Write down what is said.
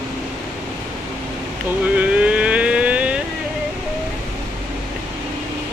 โอ้ย